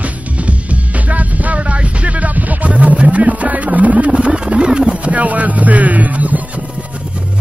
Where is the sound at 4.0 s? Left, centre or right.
Right.